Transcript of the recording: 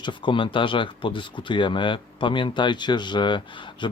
W komentarzach podyskutujemy. Pamiętajcie, że żeby